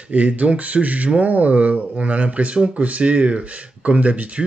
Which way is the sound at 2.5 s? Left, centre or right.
Right.